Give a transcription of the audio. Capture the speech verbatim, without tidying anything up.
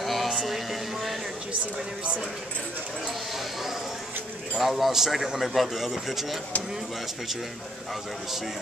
Salute anyone, or did you see where they were sitting? When I was on second, when they brought the other pitcher in, mm-hmm. the last pitcher in, I was able to see.